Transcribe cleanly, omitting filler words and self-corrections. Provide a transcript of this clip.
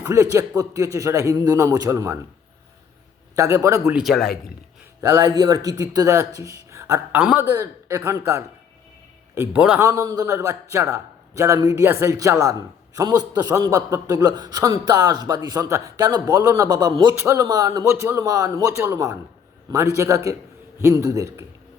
খুলে চেক করতে হচ্ছে সেটা হিন্দু না মুসলমান। তাকে পরে গুলি চালাই দিলি, চালাই দিয়ে আবার কৃতিত্ব দেখাচ্ছিস। আর আমাদের এখানকার এই বরাহনন্দনের বাচ্চারা যারা মিডিয়া সেল চালান, সমস্ত সংবাদপত্রগুলো সন্ত্রাসবাদী সন্ত্রাস, কেন বলো না বাবা মুসলমান মুসলমান মুসলমান? মারিছে কাকে? হিন্দুদেরকে।